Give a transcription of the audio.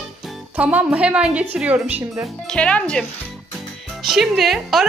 Tamam mı? Hemen getiriyorum şimdi. Keremcim, şimdi